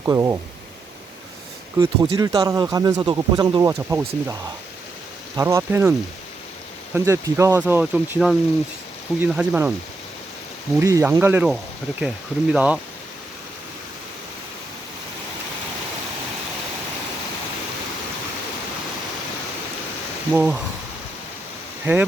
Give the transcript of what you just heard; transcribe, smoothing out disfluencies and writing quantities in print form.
고요. 그 토지를 따라서 가면서도 그 포장도로와 접하고 있습니다. 바로 앞에는 현재 비가 와서 좀 지난 후긴 하지만은 물이 양갈래로 이렇게 흐릅니다. 뭐.